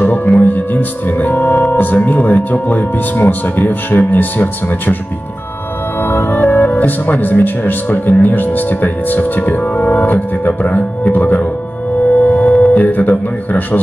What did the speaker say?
Друг мой единственный, за милое теплое письмо, согревшее мне сердце на чужбине. Ты сама не замечаешь, сколько нежности таится в тебе, как ты добра и благородна. Я это давно и хорошо.